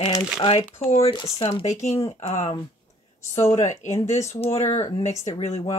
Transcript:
And I poured some baking soda in this water, mixed it really well.